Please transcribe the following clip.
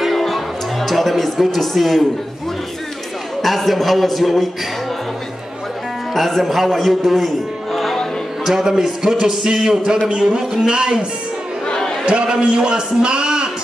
Tell them it's good to see you. Ask them how was your week. Ask them how are you doing. Tell them it's good to see you. Tell them you look nice. Tell them you are smart.